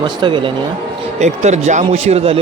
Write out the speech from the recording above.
मस्त गेला नाही. एकतर जाम उशीर झाले.